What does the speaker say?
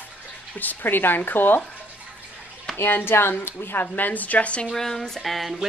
which is pretty darn cool. And we have men's dressing rooms and